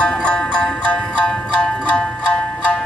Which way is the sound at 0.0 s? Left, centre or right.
Left.